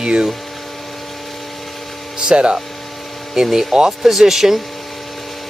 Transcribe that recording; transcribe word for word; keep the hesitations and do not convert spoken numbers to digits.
U set up. In the off position,